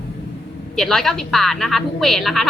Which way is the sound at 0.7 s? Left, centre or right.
Centre.